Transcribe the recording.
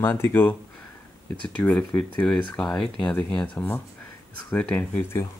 माथिको यो चाहिँ 12 फिट थियो यसको हाइट, यहाँदेखि यहाँसम्म यसको चाहिँ 10 फिट थियो।